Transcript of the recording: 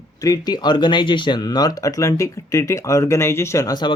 Treaty Organization, North Atlantic Treaty Organization असा.